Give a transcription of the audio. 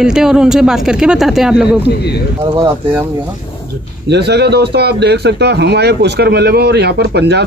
मिलते हैं और उनसे बात करके बताते हैं आप लोगों को। हर बार आते हैं हम यहाँ। जैसा कि दोस्तों आप देख सकते हो, हम आए पुष्कर मेले में और यहाँ पर पंजाब।